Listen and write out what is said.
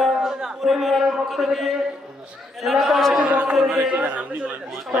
পরিবারের পক্ষ থেকে, এলাকাবাসীর পক্ষ থেকে।